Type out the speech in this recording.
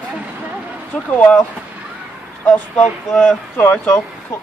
Took a while. It's alright, I'll cut.